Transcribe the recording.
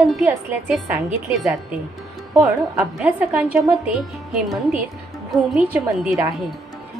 असल्याचे सांगितले जाते, पण अभ्यासकांच्या मते हे मंदिर भूमिज मंदिर आहे.